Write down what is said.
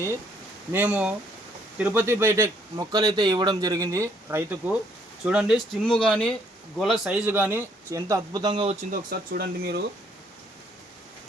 మేము తిరుపతి బయోటెక్ మొక్కలైతే ఇవ్వడం జరిగింది రైతుకు. చూడండి, స్టిమ్ము కానీ గొల సైజు కానీ ఎంత అద్భుతంగా వచ్చిందో ఒకసారి చూడండి మీరు.